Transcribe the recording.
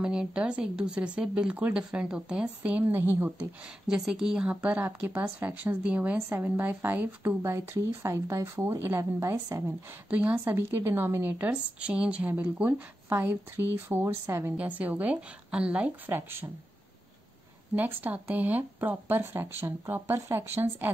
Denominators एक दूसरे से बिल्कुल डिफरेंट होते हैं, सेम नहीं होते। जैसे कि यहाँ पर आपके पास फ्रैक्शंस दिए हुए हैं 7/5, 2/3, 5/4, 11/7। तो यहाँ सभी के डिनोमिनेटर्स चेंज हैं बिल्कुल, 5, 3, 4, 7 कैसे हो गए, unlike fraction. Next आते हैं proper fraction. Proper fractions.